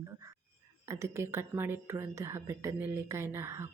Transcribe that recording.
ಅದಕ್ಕೆ ಕಟ್ ಮಾಡಿಟ್ಟಿರುವಂತಹ ಬೆಟ್ಟದ ನೆಲ್ಲಿಕಾಯಿನ.